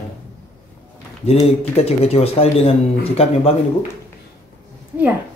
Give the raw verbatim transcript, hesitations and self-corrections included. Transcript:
Jadi kita kecewa sekali dengan sikapnya bank ini, Bu. Iya.